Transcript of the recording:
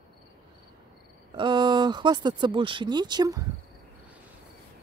Хвастаться больше нечем.